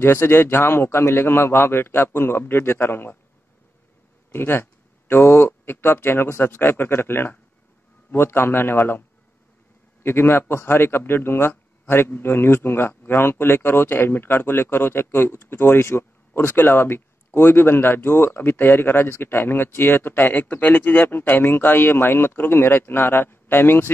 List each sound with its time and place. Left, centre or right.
0.0 s a man's voice: left
4.3 s a man's voice: left
10.0 s a man's voice: left